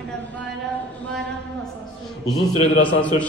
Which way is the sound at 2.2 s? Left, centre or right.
Centre.